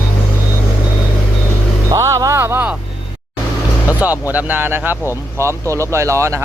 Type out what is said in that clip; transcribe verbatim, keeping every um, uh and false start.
พอพอพอ ทดสอบหัวดำนานะครับผมพร้อมตัวลบรอยล้อนะครับ